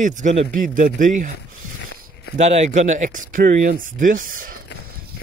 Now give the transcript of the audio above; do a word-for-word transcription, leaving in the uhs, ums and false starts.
It's gonna be the day that I gonna experience this.